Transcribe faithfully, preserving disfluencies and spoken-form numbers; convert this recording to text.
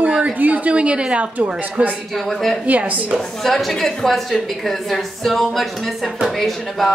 You doing it in outdoors? And how you deal with it? Yes. Such a good question, because there's so much misinformation about.